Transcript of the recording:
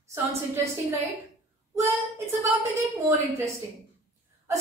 Sounds interesting, right? Well, it's about to get more interesting. A